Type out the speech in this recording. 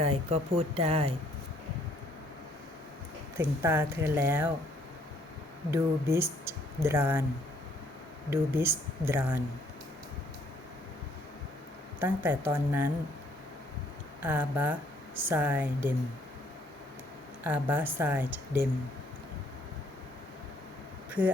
รก็พูดได้ ถึงตาเธอแล้ว ดูบิสต์ดราน ดูบิสต์ดราน ตั้งแต่ตอนนั้น อาบะไซเด็ม อาบะไซเด็ม เพื่อ